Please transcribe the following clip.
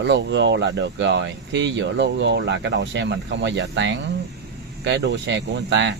Logo là được rồi. Khi giữa logo là cái đầu xe mình không bao giờ tán cái đuôi xe của người ta.